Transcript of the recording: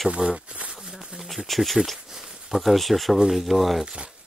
Чтобы чуть-чуть покрасивше выглядело это.